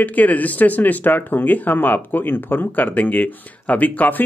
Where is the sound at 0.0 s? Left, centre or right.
Left.